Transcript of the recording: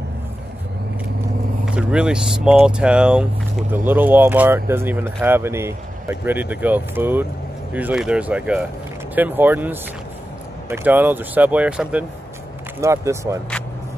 It's a really small town with a little Walmart. Doesn't even have any like ready to go food. Usually there's like a Tim Hortons, McDonald's or Subway or something. Not this one.